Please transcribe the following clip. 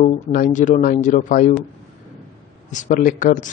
90905 इस पर लिखकर।